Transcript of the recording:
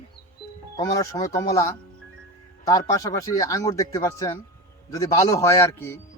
কমলার সময় কমলা, তার পাশাপাশি আঙুর দেখতে পাচ্ছেন, যদি ভালো হয় আর কি।